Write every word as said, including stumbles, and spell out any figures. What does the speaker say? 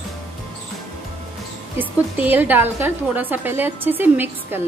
इसको तेल डालकर थोड़ा सा पहले अच्छे से मिक्स कर।